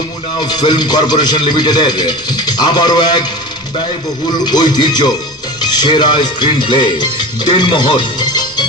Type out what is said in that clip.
Jamuna film corporation লিমিটেডের আবারও এক ব্যয়বহুল ঐতিহ্য, সেরা স্ক্রিন প্লে দেনমোহর।